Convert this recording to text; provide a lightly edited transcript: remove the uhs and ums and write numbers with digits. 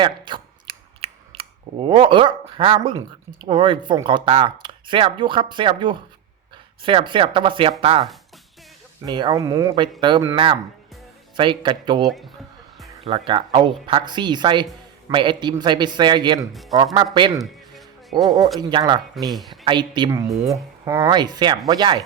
ก โอ้ เออ ห่ามึง โอ้ย ฟงเข้าตา แซ่บอยู่ครับ แซ่บอยู่ แซ่บ แซ่บ แต่ว่าแสบตา นี่เอาหมูไปเติมน้ำ ใส่กระโจก แล้วก็เอาผักชีใส่ ไม้ไอติมใส่ไปแช่เย็น ออกมาเป็น โอ้ โอ้ อิหยังล่ะ นี่ ไอติมหมู โอ้ย แซ่บบ่ยาย